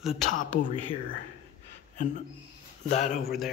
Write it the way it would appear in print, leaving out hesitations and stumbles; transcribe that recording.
The top over here and that over there.